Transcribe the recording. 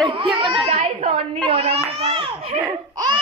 Guys on नहीं हो रहा मोबाइल।